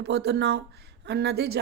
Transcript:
పోతున్నావ్? అన్నది.